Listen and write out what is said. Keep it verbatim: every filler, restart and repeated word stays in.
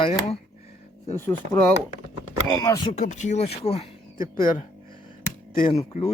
Цю всю справу у нашу коптілочку. Тепер тен включ.